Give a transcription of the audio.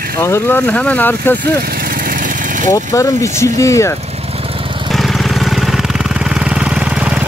Ahırların hemen arkası otların biçildiği yer.